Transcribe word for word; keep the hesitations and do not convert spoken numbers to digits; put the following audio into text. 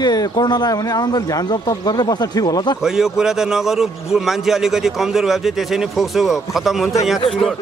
Corona लाग्यो भने आनन्दले ध्यान जप तप गरेर बस्दा ठिक होला त? खै यो कुरा त नगरौँ, मान्छे अलिकति कमजोर भएपछि त्यसै नै फोक्सो खतम हुन्छ। यहाँ चुरोट।